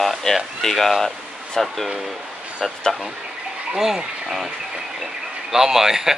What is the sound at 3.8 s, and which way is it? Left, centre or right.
Speech, centre.